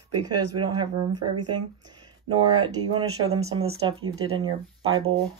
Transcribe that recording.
because we don't have room for everything. Nora, do you want to show them some of the stuff you did in your Bible?